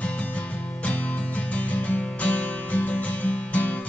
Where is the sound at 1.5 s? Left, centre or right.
Left.